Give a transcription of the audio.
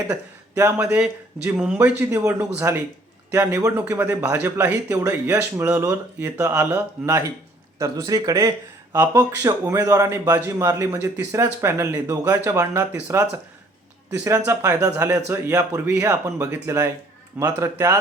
त्यामध्ये जी मुंबईची निवडणूक झाली त्या निवडणुकीमध्ये भाजपलाही तेवढं यश मिळवलं येतं आलं नाही. तर दुसरीकडे अपक्ष उमेदवारांनी बाजी मारली, म्हणजे तिसऱ्याच पॅनलने दोघांच्या भांडणात तिसऱ्यांचा फायदा झाल्याचं यापूर्वीही आपण बघितलेलं आहे. मात्र त्या